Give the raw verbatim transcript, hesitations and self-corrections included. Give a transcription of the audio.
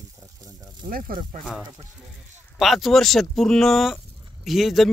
लय फरक पडला कपाशीला. पाच वर्षात पूर्ण ही जमीन.